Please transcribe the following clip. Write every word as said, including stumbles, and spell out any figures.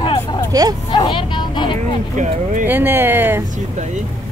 ¿Qué? En el...